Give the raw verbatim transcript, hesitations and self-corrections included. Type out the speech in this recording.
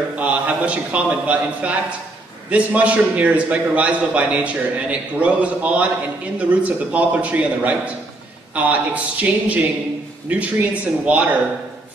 Uh, have much in common, but in fact, this mushroom here is mycorrhizal by nature, and it grows on and in the roots of the poplar tree on the right, uh, exchanging nutrients and water.